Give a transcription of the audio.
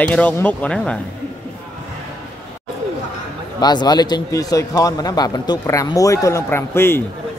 រងមុខណាបាទ។ បាទ សវ៉ាលេខចេញពីសុយខនបាទណាបាទ បន្ទុក6ទល់នឹង7។